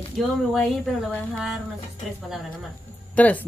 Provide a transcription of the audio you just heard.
Yo me voy a ir, pero le voy a dejar unas tres palabras nada más. Tres.